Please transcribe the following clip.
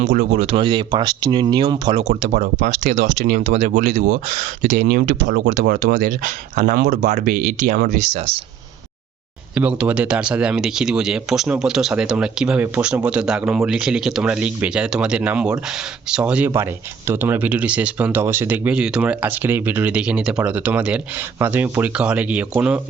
নিয়মগুলো বলবো। তোমরা যদি এই 5টি নিয়ম ফলো করতে পারো, 5 থেকে 10টি নিয়ম তোমাদের বলে দেবো, যদি এই নিয়মটি ফলো করতে পারো তোমাদের নম্বর বাড়বে, এটি আমার বিশ্বাস। এবং তোমাদের তার সাথে আমি দেখিয়ে দিব যে প্রশ্নপত্র সাথে তোমরা কীভাবে প্রশ্নপত্র দাগ নম্বর লিখে লিখে তোমরা লিখবে, যাতে তোমাদের নম্বর সহজেই বাড়ে। তো তোমরা ভিডিওটি শেষ পর্যন্ত অবশ্যই দেখবে। যদি তোমরা আজকের এই ভিডিওটি দেখে নিতে পারো তো তোমাদের মাধ্যমিক পরীক্ষা হলে গিয়ে কোনো